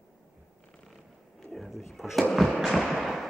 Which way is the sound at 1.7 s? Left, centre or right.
Centre.